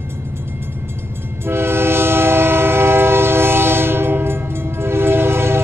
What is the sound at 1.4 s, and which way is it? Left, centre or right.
Train, right.